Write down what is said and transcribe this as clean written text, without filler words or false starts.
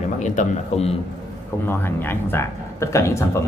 Bác yên tâm là không lo hàng nhái hàng giả. Tất cả những sản phẩm.